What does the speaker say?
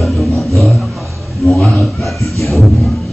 Ramadan moal pati jauh.